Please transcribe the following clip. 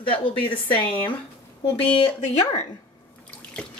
That will be the same will be the yarn.